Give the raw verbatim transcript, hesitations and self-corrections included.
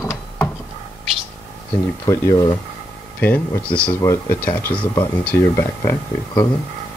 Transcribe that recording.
Then you put your pin, which this is what attaches the button to your backpack or your clothing.